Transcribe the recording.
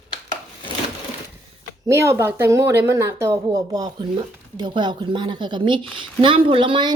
มีเอาบักแตงโมได้มาหนักแต่ว่าผัวบอขึ้นมาเดี๋ยวค่อยเอาขึ้นมานะคะก็มีน้ำผลไม้